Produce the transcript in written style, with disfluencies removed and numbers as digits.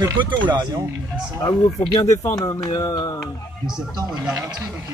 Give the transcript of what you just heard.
Le poteau là, non? Ah oui, faut bien défendre, hein, mais De septembre, de la rentrée. Donc.